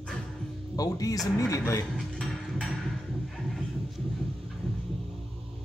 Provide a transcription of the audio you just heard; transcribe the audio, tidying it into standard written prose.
ODs immediately.